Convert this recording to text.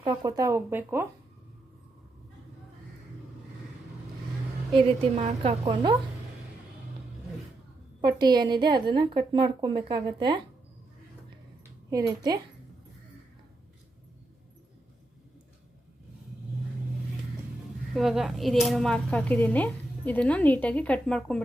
ಹಾಕೋತಾ ಹೋಗಬೇಕು. ಈ ರೀತಿ ಮಾರ್ಕ್ ಹಾಕ್ಕೊಂಡು ಪಟ್ಟಿ ಏನಿದೆ ಅದನ್ನು ಕಟ್ ಮಾಡ್ಕೊಬೇಕಾಗತ್ತೆ ಈ ರೀತಿ. ಇವಾಗ ಇದೇನು ಮಾರ್ಕ್ ಹಾಕಿದ್ದೀನಿ ಇದನ್ನು ನೀಟಾಗಿ ಕಟ್ ಮಾಡ್ಕೊಂಡ್ಬಿಟ್ಟು.